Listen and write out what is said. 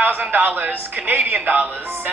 Dollars, Canadian dollars.